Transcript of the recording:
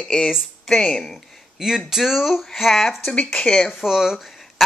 is thin. You do have to be careful.